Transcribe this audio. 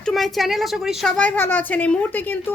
To my channel. আশা করি সবাই ভালো আছেন। এই মুহূর্তে কিন্তু